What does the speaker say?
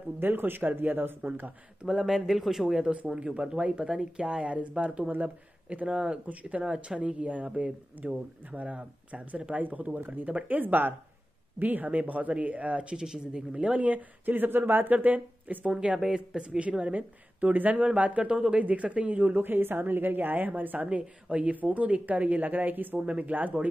दिल खुश कर दिया था उस फ़ोन का, तो मतलब मैं दिल खुश हो गया था उस फ़ोन के ऊपर। तो भाई पता नहीं क्या यार, इस बार तो मतलब इतना कुछ इतना अच्छा नहीं किया यहाँ पे जो हमारा सैमसंग ने, प्राइस बहुत ओवर कर दिया था। बट इस बार भी हमें बहुत सारी अच्छी अच्छी चीज़ें देखने मिलने वाली हैं। चलिए सबसे पहले बात करते हैं इस फ़ोन के यहाँ पे स्पेसिफिकेशन के बारे में। तो डिज़ाइन के बारे में बात करता हूँ तो गाइस देख सकते हैं ये जो लुक है ये सामने निकल के आया है हमारे सामने, और ये फोटो देखकर ये लग रहा है कि इस फ़ोन में हमें ग्लास बॉडी।